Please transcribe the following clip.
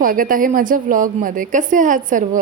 स्वागत आहे माझ्या व्लॉगमध्ये. कसे आहात सर्व?